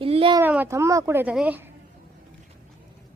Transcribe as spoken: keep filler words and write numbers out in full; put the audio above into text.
ಇಲ್ಲೇ ನಮ್ಮ ತಮ್ಮ ಕೂಡ ಇದ್ದಾನೆ.